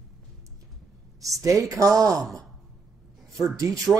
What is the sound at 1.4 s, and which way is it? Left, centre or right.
Speech, right.